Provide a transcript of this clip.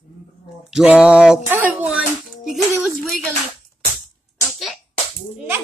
Draw. I won because it was wiggly. Okay. Next.